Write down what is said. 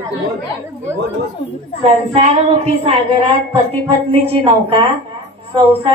संसाररूपी सागरात पती पत्नीची नौका, संसार.